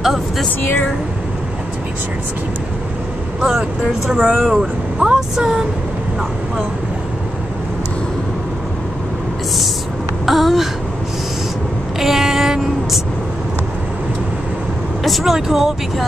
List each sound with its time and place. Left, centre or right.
3.3 s speech: centre
4.4 s speech: centre
4.9 s a sound: centre
5.3 s speech: centre
10.2 s speech: centre
12.0 s vehicle: centre
15.0 s speech: centre